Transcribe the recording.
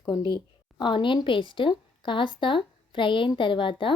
Onion paste కాస్త fry అయిన తర్వాత.